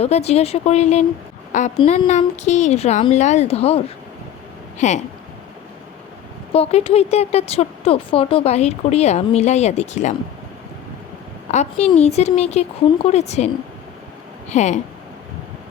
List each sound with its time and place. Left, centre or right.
0.0 s speech: left
6.5 s speech: left
11.5 s speech: left
14.5 s speech: left